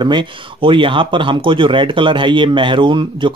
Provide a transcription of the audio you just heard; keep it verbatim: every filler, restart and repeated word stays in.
में। और यहाँ पर हमको जो रेड कलर है ये मेहरून जो।